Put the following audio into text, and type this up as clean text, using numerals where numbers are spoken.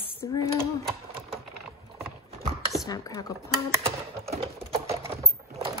Through. Snap, crackle, pop.